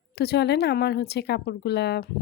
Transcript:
তো চলেন আমার হচ্ছে কাপড়গুলা।